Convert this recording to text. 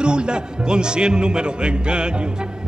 Con 100 números de engaños.